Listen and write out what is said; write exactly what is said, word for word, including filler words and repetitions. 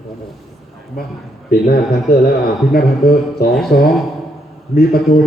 มา ปิดหน้าเคาน์เตอร์แล้วอ่ะ ปิดหน้าเคาน์เตอร์ สอง สองมีประตู.